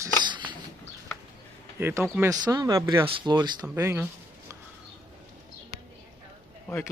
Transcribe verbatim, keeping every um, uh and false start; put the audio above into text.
E aí estão começando a abrir as flores também, ó. Olha que